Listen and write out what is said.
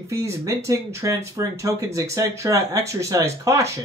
Fees, minting, transferring tokens, etc. Exercise caution.